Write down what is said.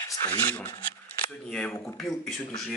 Стоит он. Сегодня я его купил, и сегодня же я